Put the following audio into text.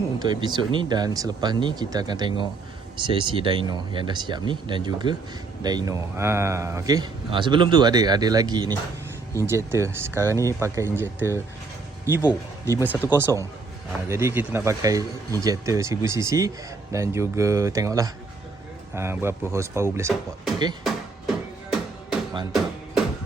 Untuk episod ni, dan selepas ni kita akan tengok sesi dyno yang dah siap ni dan juga dyno. Ha, okey. Ha, sebelum tu ada lagi ni injector. Sekarang ni pakai injector Evo 510. Ha, jadi kita nak pakai injector 1000cc dan juga tengoklah berapa horsepower boleh support. Okey. Mantap.